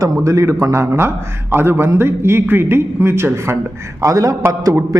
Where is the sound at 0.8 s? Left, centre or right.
Right.